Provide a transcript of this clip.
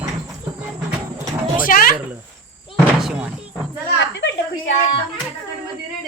Shivani. Happy birthday Khusha.